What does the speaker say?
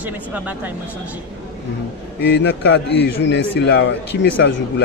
Men se pa batay mwen chanje. E nan kad jounen sila, ki mesaj ou pou.